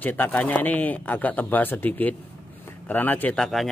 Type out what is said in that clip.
Cetakannya ini agak tebal sedikit karena cetakannya.